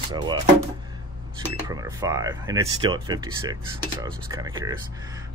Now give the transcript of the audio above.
So it should be perimeter 5, and it's still at 56. So I was just kind of curious.